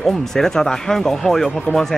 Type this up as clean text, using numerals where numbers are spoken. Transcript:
我唔捨得走，但係香港開咗 Pokemon Center。